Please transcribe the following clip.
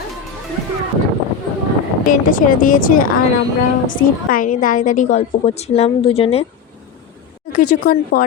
ট্রেনটা ছেড়ে দিয়েছে আর আমরা সিট পাইনি, দাঁড়িয়ে দাঁড়িয়ে গল্প করছিলাম দুজনে। কিছুক্ষণ পর।